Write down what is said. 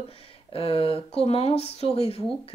Comment saurez-vous